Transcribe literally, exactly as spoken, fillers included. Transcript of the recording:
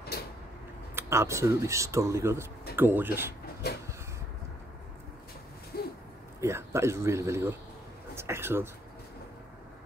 Absolutely stunningly good. It's gorgeous. Yeah, that is really, really good. It's excellent.